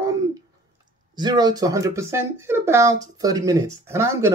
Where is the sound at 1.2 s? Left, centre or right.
Centre.